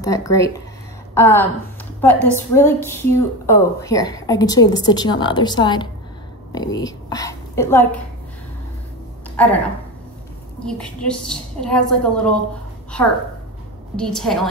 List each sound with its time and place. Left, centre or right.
0.0 s a woman's voice: centre
10.6 s a woman's voice: centre
13.9 s a woman's voice: centre